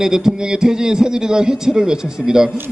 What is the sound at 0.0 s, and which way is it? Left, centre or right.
A man's voice, centre.